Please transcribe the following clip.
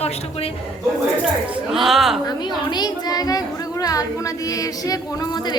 কষ্ট করে আমি অনেক জায়গায় ঘুরে ঘুরে আলপনা দিয়ে এসে কোনো মতে।